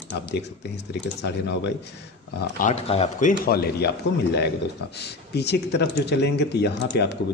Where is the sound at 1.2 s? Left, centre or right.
Left.